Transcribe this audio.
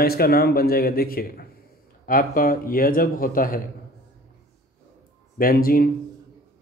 इसका नाम बन जाएगा, देखिए आपका यह जब होता है बेंजीन।